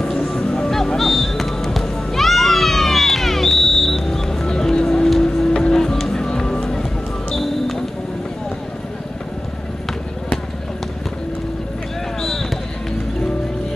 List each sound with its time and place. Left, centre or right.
0.0 s honk: centre
0.4 s music: centre
12.2 s basketball bounce: centre